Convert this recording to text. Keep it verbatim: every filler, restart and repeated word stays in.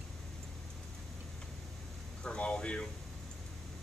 Current model view.